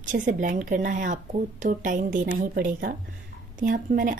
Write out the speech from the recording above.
अच्छे से ब्लेंड करना है आपको तो टाइम देना ही पड़ेगा। तो यहाँ पर मैंने